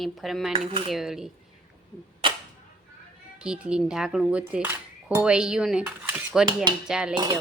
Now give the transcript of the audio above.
ફરમાની શું કહેવાય, ઓલી કીટલીને ઢાંકણું ગોતે ખોવાઈ ગયું ને, કરી આમ ચા લઈ જાવ.